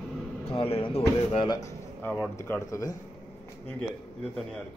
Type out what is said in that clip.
காலையிலேருந்து ஒரே வேலை. அதுக்கு அடுத்தது இங்கே இது தனியாக இருக்குது.